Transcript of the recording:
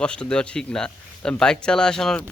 কষ্ট দেওয়া ঠিক না। তো আমি বাইক চালা আসানোর।